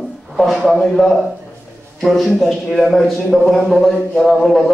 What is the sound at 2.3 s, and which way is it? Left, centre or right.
A man's voice, centre.